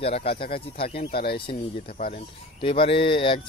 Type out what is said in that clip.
যারা কাছাকাছি থাকেন তারা এসে নিয়ে যেতে পারেন। তো এবারে এক